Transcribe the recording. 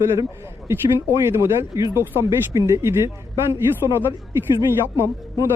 Söylerim. 2017 model 195 binde idi. Ben yıl sonuna kadar 200 bin yapmam. Bunu da